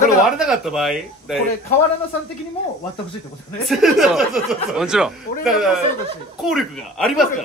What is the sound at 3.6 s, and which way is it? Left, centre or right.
Speech, centre.